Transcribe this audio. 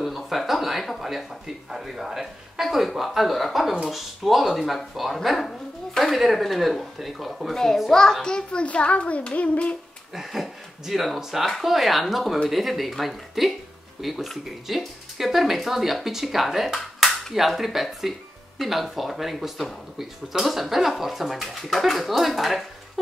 Un'offerta online, papà li ha fatti arrivare. Eccoli qua. Allora, qua abbiamo uno stuolo di Magformer. Fai vedere bene le ruote, Nicola, come Le funzionano. Ruote funzionano con i bimbi. Girano un sacco e hanno, come vedete, dei magneti, qui questi grigi, che permettono di appiccicare gli altri pezzi di Magformer in questo modo, quindi sfruttando sempre la forza magnetica, permettono di fare